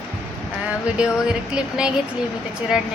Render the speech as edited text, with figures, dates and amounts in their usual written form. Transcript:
Video वगैरे clip नाही घेतली मी त्याची रडण्या.